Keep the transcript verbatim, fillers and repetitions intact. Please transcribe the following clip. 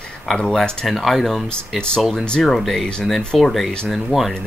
Out of the last ten items, it sold in zero days, and then four days, and then one, and